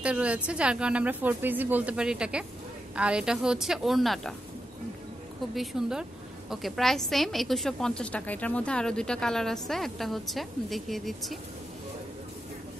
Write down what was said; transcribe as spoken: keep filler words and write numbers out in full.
রয়েছে, যার কারণে আমরা ফোর পিসই বলতে পারি এটাকে। আর এটা হচ্ছে ওড়নাটা, খুবই সুন্দর। ওকে, প্রাইস সেম একুশশো পঞ্চাশ টাকা। এটার মধ্যে আরো দুইটা কালার আছে, একটা হচ্ছে দেখিয়ে দিচ্ছি।